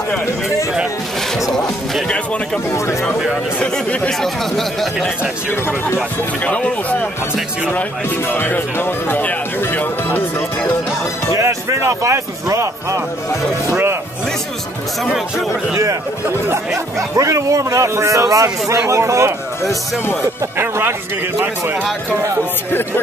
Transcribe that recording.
Okay. That's a lot. Yeah, you guys want a couple more to go here? I can just text you real quick. No one will see. I'll text you right? My email. Yeah, there we go. Yeah, that Smirnoff Ice was rough, huh? Rough. At least it was somewhat cool. Yeah. We're gonna warm it up for Aaron Rodgers. We're gonna warm it up. It's similar. Aaron Rodgers is gonna get microwave. Hot car.